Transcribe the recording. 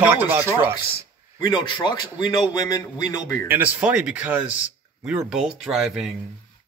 Talked about trucks. We know trucks, we know women, we know beer. And it's funny because we were both driving.